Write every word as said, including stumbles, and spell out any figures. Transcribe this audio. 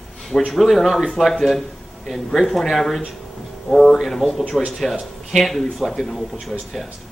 which really are not reflected in grade point average or in a multiple choice test, can't be reflected in a multiple choice test.